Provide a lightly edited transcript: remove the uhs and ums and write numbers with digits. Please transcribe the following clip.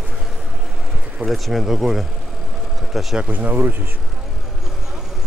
Polecimy do góry. To trzeba się jakoś nawrócić.